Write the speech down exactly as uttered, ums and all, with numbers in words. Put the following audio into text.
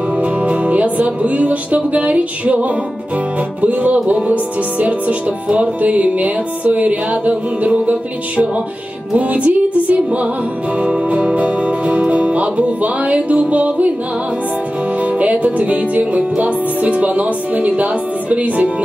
Я забыла, чтоб горячо было в области сердца, чтоб форте и меццо, и рядом друга плечо. Будет зима, обувая дубовый наст, этот видимый пласт судьбоносно не даст сблизить.